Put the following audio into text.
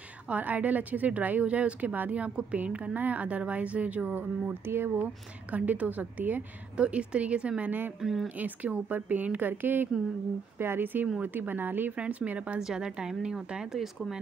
और आइडल अच्छे से ड्राई हो जाए उसके बाद ही आपको पेंट करना है, अदरवाइज़ जो मूर्ति है वो खंडित हो सकती है। तो इस तरीके से मैंने इसके ऊपर पेंट करके एक प्यारी सी मूर्ति बना ली। फ्रेंड्स, मेरे पास ज़्यादा टाइम नहीं होता है तो इसको मैंने।